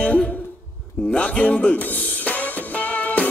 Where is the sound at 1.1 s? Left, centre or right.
Left.